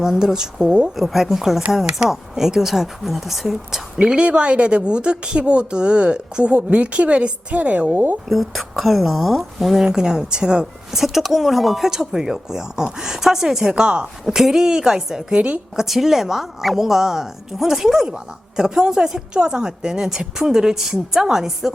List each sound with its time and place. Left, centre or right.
0.0 s a woman's voice: centre
0.9 s a woman's voice: centre
4.0 s a woman's voice: right
8.3 s a woman's voice: centre
9.8 s speech: centre
10.9 s a woman's voice: centre
11.9 s a woman's voice: centre
14.3 s a woman's voice: centre